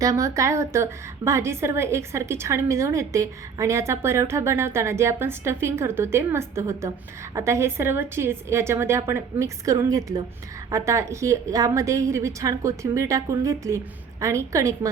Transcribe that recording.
त्यामुळे काय होतं, भाजी सर्व एकसारखी छान मिळून येते आणि याचा परोठा बनवताना जे आपण स्टफिंग करतो ते मस्त होतं. आता हे सर्व चीज याच्यामध्ये आपण मिक्स करून घेतलं. आता ही यामध्ये हिरवी छान कोथिंबीर टाकून घेतली आणि कणिक.